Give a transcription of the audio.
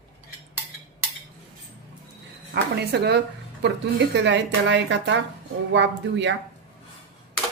आपण हे सगळं परतून घेतलेलं आहे, त्याला एक आता वाफ देऊया.